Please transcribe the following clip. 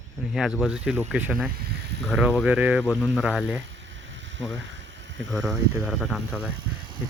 आणि हे आजूबाजूचे लोकेशन आहे, घरं वगैरे बनवून राहिले आहे. बघा हे घरं, इथे घराचं काम चालू आहे.